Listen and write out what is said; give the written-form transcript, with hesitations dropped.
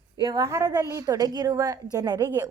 ವ್ಯವಹಾರದಲ್ಲಿ ತೊಡಗಿರುವ ಜನರಿಗೆ.